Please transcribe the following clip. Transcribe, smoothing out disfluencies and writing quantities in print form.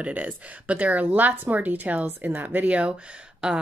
It is. But there are lots more details in that video.